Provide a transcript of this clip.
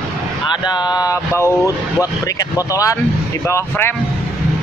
Ada baut buat briket botolan di bawah frame.